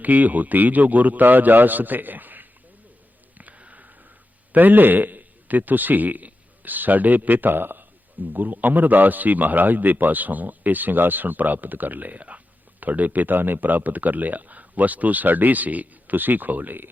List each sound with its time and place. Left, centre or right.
0.0 s speech: right
3.3 s a sound: right
4.5 s a man's voice: right